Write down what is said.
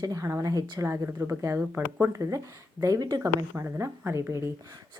ಹಣವನ್ನು ಹೆಚ್ಚಳ ಆಗಿರೋದ್ರ ಬಗ್ಗೆ ಯಾರಾದರೂ ಪಡ್ಕೊಂಡಿದ್ರೆ ದಯವಿಟ್ಟು ಕಮೆಂಟ್ ಮಾಡೋದನ್ನು ಮರಿಬೇಡಿ. ಸೊ.